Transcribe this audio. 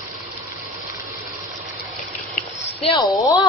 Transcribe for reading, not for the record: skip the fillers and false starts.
เสี่ยว